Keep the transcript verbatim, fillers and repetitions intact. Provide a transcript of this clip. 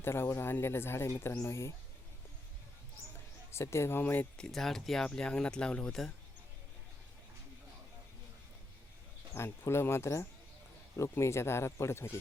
तरावर आणलेलं झाड आहे मित्रांनो हे. सत्यभामाने झाड ते आपल्या अंगणात लावलं होतं आणि फुलं मात्र रुक्मिणीच्या दारात पडत होती.